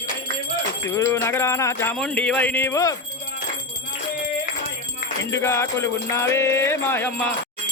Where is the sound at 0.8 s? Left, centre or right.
Centre.